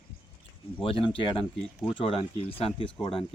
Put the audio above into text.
భోజనం చేయడానికి, కూర్చోవడానికి, విశ్రాంతి తీసుకోవడానికి.